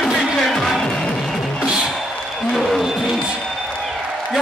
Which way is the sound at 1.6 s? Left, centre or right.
Centre.